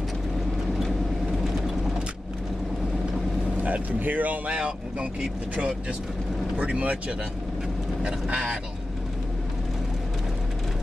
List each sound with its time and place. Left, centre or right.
3.6 s speech: right
4.5 s speech: right
6.5 s speech: right
8.0 s speech: right